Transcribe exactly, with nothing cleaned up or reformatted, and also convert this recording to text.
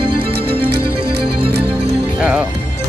Oo.